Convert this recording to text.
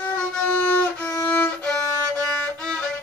(no speech)